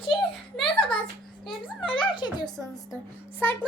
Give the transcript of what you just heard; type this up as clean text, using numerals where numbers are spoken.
Ki ne zaman bizi merak ediyorsunuzdur. Saklı.